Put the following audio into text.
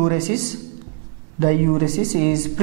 Diuresis is